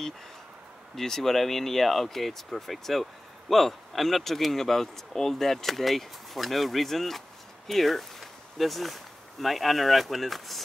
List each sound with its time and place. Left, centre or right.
0.9 s speech: centre